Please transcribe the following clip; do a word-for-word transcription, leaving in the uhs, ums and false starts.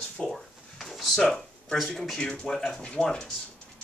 four. So first we compute what f of one is.